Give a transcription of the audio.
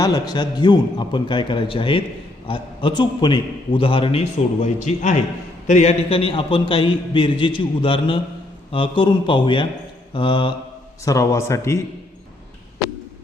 लक्षात घेऊन आपण काय करायचे आहेत? अचूकपणे उदाहरणे सोडवायची आहे. तर या ठिकाणी आपण काही बेरजेची उदाहरणं करून पाहूया सरावासाठी.